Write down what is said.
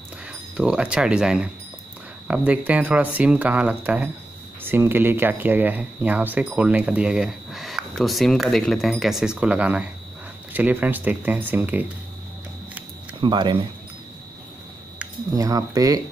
तो अच्छा डिज़ाइन है। अब देखते हैं थोड़ा सिम कहाँ लगता है, सिम के लिए क्या किया गया है। यहाँ से खोलने का दिया गया है, तो सिम का देख लेते हैं कैसे इसको लगाना है। तो चलिए फ्रेंड्स देखते हैं सिम के बारे में। यहाँ पे।